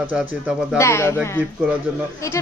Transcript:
চাচি, তারপর দাদিরা গিফট করার জন্য। এটা।